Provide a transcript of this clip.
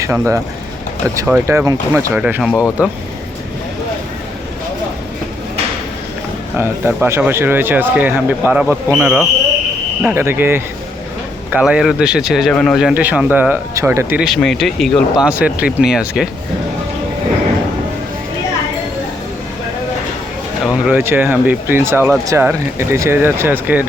সন্ধ্যা 6টা এবং 5:45 সম্ভবত। তার পাশাপাশি রয়েছে আজকে হাম্বি পারাবত 15, ঢাকা থেকে কালাইয়ের উদ্দেশ্যে ছেড়ে যাবে নৌযানটি সন্ধ্যা 6টা 30 মিনিটে ইগল 5-এর ট্রিপ নিয়ে আজকে। এবং রয়েছে হাম্বি প্রিন্স আওলাদ 4, এটি ছেড়ে যাচ্ছে আজকে।